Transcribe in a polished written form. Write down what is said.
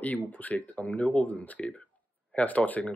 EU-projekt om neurovidenskab. Her står.